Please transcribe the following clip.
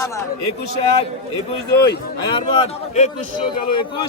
21 1, 21 2, আয়ারবান 2100 গেল 21।